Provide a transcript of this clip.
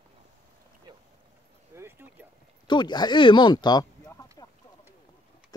Ő is tudja? Tudja, hát ő mondta.